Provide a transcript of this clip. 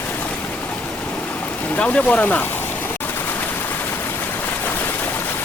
गाउँले बोरामा।